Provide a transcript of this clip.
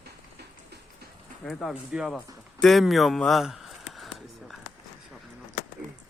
Evet abi, gidiyor abi. Demiyorum ha.